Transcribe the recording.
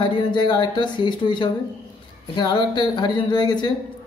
হাইড্রোজেনের জায়গায় আরেকটা CH2OH হবে, এখানে আরও একটা হাইড্রোজেন রয়ে গেছে।